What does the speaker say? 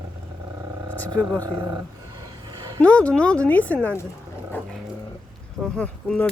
Tipe bak ya. Ne oldu, ne oldu? Niye sinirlendin? Aha bunlar.